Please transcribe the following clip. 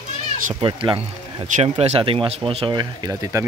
Support lang. At syempre sa ating mga sponsor, kila Tita.